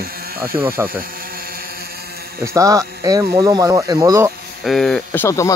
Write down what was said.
Así uno se hace. Está en modo manual, en modo es automático.